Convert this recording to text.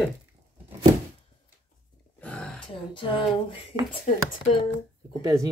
Tchan, tchan, tchan, tchan. Ficou o pezinho.